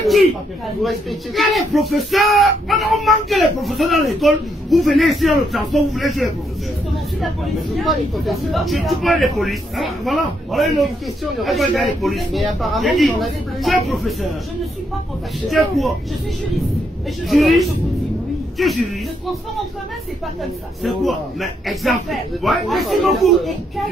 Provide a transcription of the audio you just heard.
Qui? Vous respectez. Il y a les professeurs, on manque les professeurs dans l'école. Vous venez ici dans le transport, vous voulez jouer les professeurs. Justement, si la police Je joue pas les professeurs. Tu parles des polices. Hein, voilà, voilà une autre. Une question de Elle parle des polices. Mais apparemment, J'ai dit, vous en avez plus. Tu es professeur. Je ne suis pas professeur. Tu es quoi? Je suis juriste. Mais je Juriste? Je vous dis oui. Tu es juriste? Le transport en commun, c'est pas comme ça. C'est quoi? Mais exemple. Ouais, merci beaucoup.